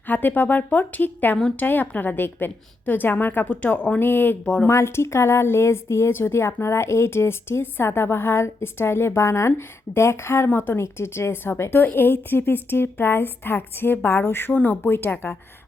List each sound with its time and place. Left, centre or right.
0.1 s a woman's voice: left
4.0 s a woman's voice: left
4.7 s a woman's voice: left
15.1 s a woman's voice: centre